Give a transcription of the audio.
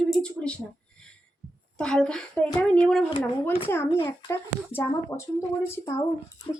কিছু করিস না। তো হালকা, তো এটা আমি নেবো না ভাবলাম। ও বলছে আমি একটা জামা পছন্দ করেছি, তাও দেখি।